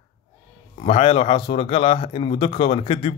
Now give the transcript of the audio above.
Maxaa yeele waxaa suuragal ah in muddo kooban kadib.